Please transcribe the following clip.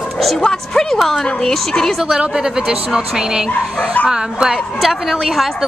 She walks pretty well on a leash. She could use a little bit of additional training, but definitely has the